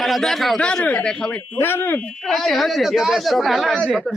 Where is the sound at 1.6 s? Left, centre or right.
Left.